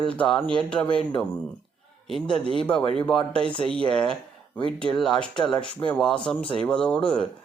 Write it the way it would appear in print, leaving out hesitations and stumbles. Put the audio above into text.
தான் ஏற்ற வேண்டும். இந்த தீப வழிபாட்டை செய்ய வீட்டில் அஷ்டலக்ஷ்மி வாசம் செய்வதோடு